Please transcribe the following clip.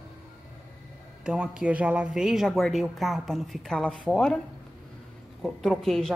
Então, aqui eu já lavei, já guardei o carro pra não ficar lá fora. Troquei já.